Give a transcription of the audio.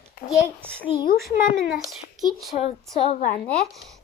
Jeśli już mamy naszkicowane,